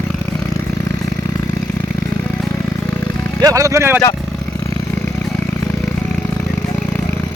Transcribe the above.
এ ভালো করে ধুয়ে নিয়ে আয় বাজা।